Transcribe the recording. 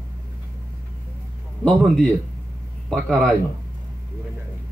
Normandia, Pacaraima.